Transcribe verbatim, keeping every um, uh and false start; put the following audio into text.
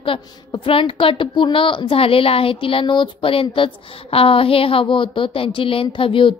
Front cut पूर्ण झालेला आहे. तिला नोजपर्यंतच हे हवं होतं, त्यांची लेंथ हवी होती.